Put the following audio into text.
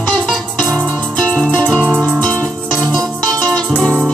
(no speech)